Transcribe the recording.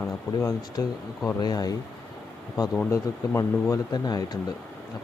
ചാണകപ്പൊടി വാങ്ങിച്ചിട്ട് കുറേ ആയി. അപ്പോൾ അതുകൊണ്ട് ഇതൊക്കെ മണ്ണ് പോലെ തന്നെ ആയിട്ടുണ്ട്.